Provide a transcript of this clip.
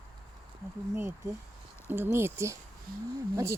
มาดูมีดดิ ดูมีดสิมันสิ